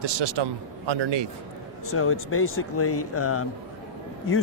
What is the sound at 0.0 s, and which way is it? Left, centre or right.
A man's voice, right.